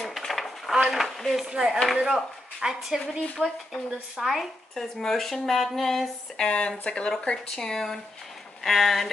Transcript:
On there's like a little activity book in the side. It says Motion Madness, and it's like a little cartoon, and